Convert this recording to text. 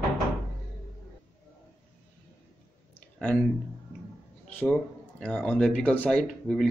And so on the apical side we will